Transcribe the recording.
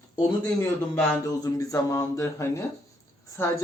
Onu deniyordum ben de uzun bir zamandır hani. Sadece.